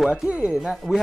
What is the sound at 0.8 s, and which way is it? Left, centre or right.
Speech, centre.